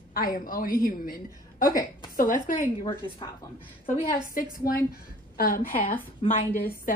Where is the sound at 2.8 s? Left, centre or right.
Left.